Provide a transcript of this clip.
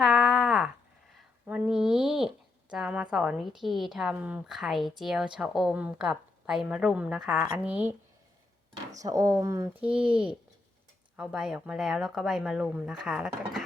ค่ะ วันนี้จะมาสอนวิธีทำไข่เจียวชะอมกับใบมะรุมนะคะ อันนี้ ชะอมที่ เอาใบออกมาแล้วแล้วก็ใบมะรุมนะคะ แล้วก็